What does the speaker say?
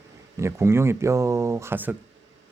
이제 공룡의 뼈 화석.